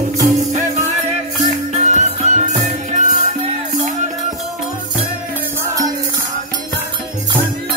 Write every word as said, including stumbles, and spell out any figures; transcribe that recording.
હે મારે કૃષ્ણ કનૈયાને મળવું છે, મારે નાની નાની.